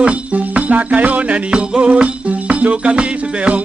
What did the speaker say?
Lakayona ni yogon. To kamisi be.